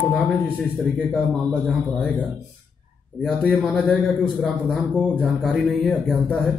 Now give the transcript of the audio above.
प्रधान है जिसे इस तरीके का मामला जहां पर आएगा, या तो ये माना जाएगा कि उस ग्राम प्रधान को जानकारी नहीं है, अज्ञानता है।